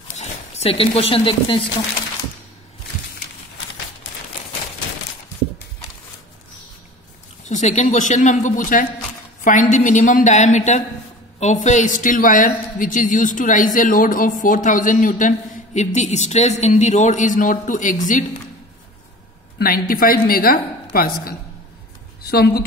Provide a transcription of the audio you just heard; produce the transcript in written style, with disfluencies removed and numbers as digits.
Second question देखते हैं इसका। So second question में हमको पूछा है find the minimum diameter of a steel wire which is used to raise a load of 4000 newton if the stress in the rod is not to exceed 95 mega pascal. So हमको